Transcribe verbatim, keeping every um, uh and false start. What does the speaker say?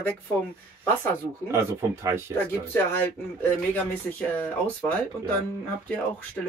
Weg vom Wasser suchen. Also vom Teich jetzt. Da gibt es ja halt äh, megamäßig äh, Auswahl und Ja. dann habt ihr auch Stille.